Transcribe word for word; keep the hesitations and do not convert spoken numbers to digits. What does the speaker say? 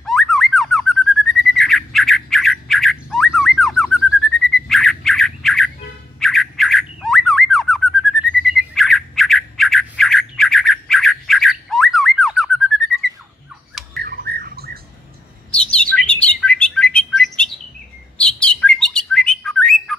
(no speech)